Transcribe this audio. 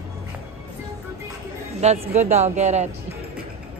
That's good, I'll get it.